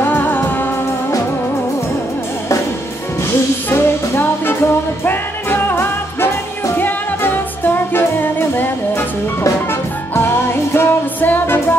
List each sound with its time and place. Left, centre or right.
0.0 s music: left
3.7 s music: left
10.1 s music: left